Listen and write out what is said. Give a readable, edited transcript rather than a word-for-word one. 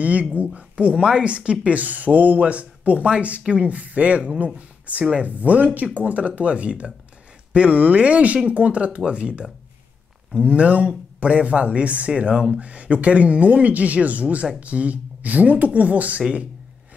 Por mais que pessoas, por mais que o inferno se levante contra a tua vida, pelejem contra a tua vida, não prevalecerão. Eu quero, em nome de Jesus aqui, junto com você,